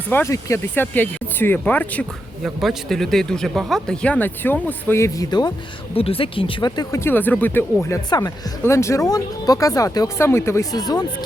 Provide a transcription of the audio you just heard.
Зважують 55. Працює барчик. Як бачите, людей дуже багато. Я на цьому своє відео буду закінчувати. Хотіла зробити огляд саме ланжерон, показати оксамитовий сезон.